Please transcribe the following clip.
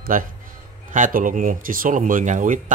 Đây, hai tụ lọc nguồn chỉ số là 10.000 UX.